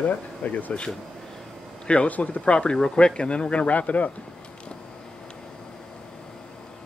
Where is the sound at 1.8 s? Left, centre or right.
Left.